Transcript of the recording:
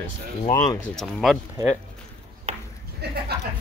It's long because it's a mud pit.